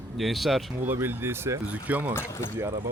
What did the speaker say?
Gençler, Muğla Belediyesi gözüküyor ama şurada bir araba.